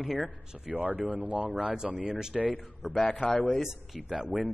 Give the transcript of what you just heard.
Here. So if you are doing the long rides on the interstate or back highways, keep that window.